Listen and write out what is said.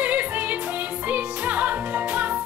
Seht mich sicher an, was